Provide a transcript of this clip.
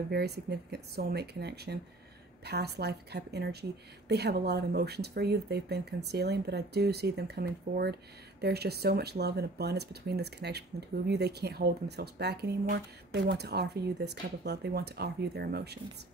A very significant soulmate connection, past life type energy. They have a lot of emotions for you that they've been concealing, but I do see them coming forward. There's just so much love and abundance between this connection between the two of you. They can't hold themselves back anymore. They want to offer you this cup of love. They want to offer you their emotions.